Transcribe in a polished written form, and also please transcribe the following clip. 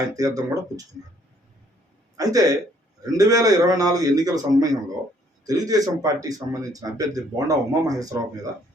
ఆయన తీర్థం కూడా పుచ్చుకున్నారు. అయితే 2024 ఎన్నికల సమయంలో తెలుగుదేశం పార్టీకి సంబంధించిన అభ్యర్థి బోండా ఉమామహేశ్వరరావు మీద